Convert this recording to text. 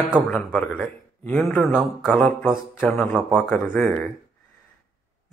வணக்கம் நண்பர்களே, இன்று நாம் கலர் ப்ளஸ் சேனலில் பார்க்கறது.